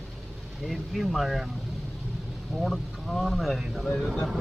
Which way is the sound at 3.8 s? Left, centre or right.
Centre.